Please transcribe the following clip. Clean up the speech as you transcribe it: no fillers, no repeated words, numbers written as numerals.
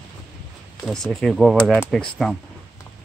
Let's see if you go over that big stump.